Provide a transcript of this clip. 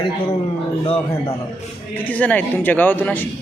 गाडी करून दवाखान्यात आलो. किती जण आहेत तुमच्या गावातून अशी?